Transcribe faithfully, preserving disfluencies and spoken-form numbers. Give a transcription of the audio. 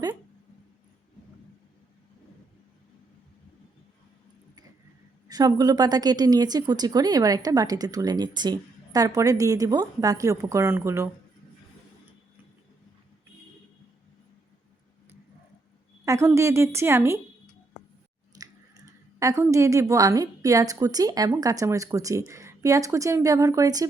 সবগুলো পাতা কেটে নিয়েছি কুচি করে, এবার একটা বাটিতে তুলে নিচ্ছি। তারপরে দিয়ে দিব বাকি উপকরণগুলো। এখন দিয়ে দিচ্ছি আমি এখন দিয়ে দিব আমি পেঁয়াজ কুচি এবং কাঁচামরিচ কুচি। পেঁয়াজ কুচি আমি ব্যবহার করেছি।